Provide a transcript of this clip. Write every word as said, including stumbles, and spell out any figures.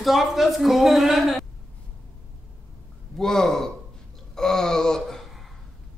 Off. That's cool, man. Whoa. Uh.